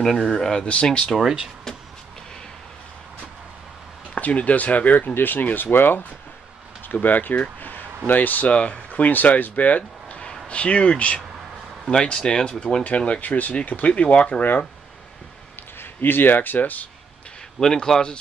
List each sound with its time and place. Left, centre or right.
0.4 s speech: centre
1.2 s speech: right
4.1 s speech: left
6.9 s speech: left
8.5 s speech: left
9.0 s a man's voice: left
13.2 s speech: left
15.8 s speech: left
17.6 s speech: centre